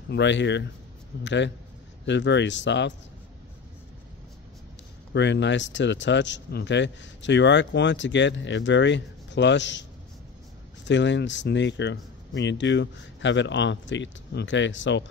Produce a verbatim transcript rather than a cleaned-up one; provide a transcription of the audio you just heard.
Right here. Okay, it's very soft, very nice to the touch. Okay, so you are going to get a very plush feeling sneaker when you do have it on feet. Okay, so.